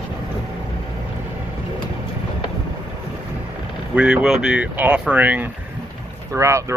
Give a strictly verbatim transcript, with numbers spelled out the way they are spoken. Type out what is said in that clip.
We will be offering throughout the